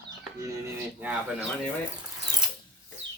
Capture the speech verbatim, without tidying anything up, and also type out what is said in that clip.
นี่นี่นี่นี่ย่าเพิ่นน่ะมานี่มานี่